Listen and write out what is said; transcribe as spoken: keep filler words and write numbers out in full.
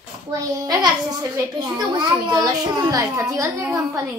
Ragazzi, se vi è piaciuto questo video lasciate un like, attivate la campanella.